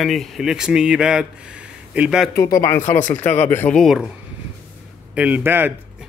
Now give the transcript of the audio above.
ال X 100 Pad. ال Pad 2 طبعا خلص التغى بحضور ال Pad.